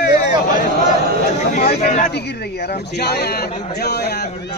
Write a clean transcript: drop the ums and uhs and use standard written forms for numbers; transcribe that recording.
गिर रही है, आराम से।